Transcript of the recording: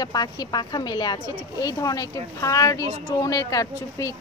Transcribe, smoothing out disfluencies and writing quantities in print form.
পাখি পাখা মেলে আছে, ঠিক এই ধরনের একটি ভারী স্টোনের কারচুপি।